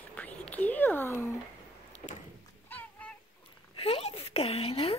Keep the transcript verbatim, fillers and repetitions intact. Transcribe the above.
Pretty girl. Hi, Skylar.